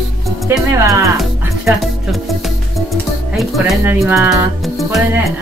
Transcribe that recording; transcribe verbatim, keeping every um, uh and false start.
いってんめは、あ、じゃあちょっと、はい、これになります。これね。